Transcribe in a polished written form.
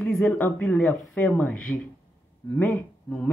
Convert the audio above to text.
Itilize l anpil lè y ap fè manje. Men, nou.